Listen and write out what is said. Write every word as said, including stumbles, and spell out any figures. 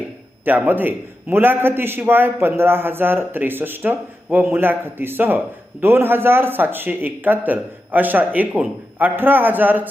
त्यामध्ये मुलाखतीशिवाय पंधरा हजार त्रेसष्ट व मुलाखतीसह दोन हजार सातशे एकाहत्तर अशा एकूण अठरा हजार.